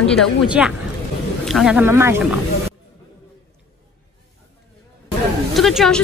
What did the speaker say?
地的物价，看一下他们卖什么。这个居然是。